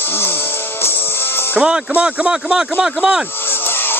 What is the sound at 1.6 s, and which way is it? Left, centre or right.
Speech, centre.